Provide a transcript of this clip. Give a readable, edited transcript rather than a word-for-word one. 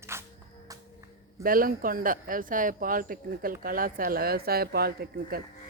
బెల్లంకొండ వ్యవసాయ పాలిటెక్నికల్ కళాశాల వ్యవసాయ పాలిటెక్నికల్.